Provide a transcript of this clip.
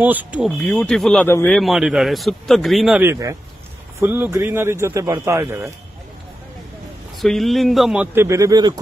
Most beautiful ಆದ way ಮಾಡಿದ್ದಾರೆ. ಸುತ್ತ ಗ್ರೀನರಿ ಇದೆ, ಫುಲ್ ಗ್ರೀನರಿ ಜೊತೆ ಬರ್ತಾ ಇದ್ದೇವೆ. ಸೊ ಇಲ್ಲಿಂದ ಮತ್ತೆ ಬೇರೆ ಬೇರೆ.